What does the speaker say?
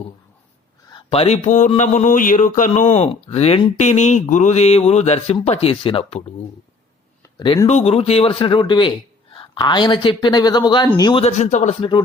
పరిపూర్ణమును ఎరుకను రెంటిని గురుదేవులు దర్శింపచేసినప్పుడు, రెండూ గురువు చేయవలసినటువంటివే. ఆయన చెప్పిన విధముగా నీవు దర్శించవలసినటువంటి.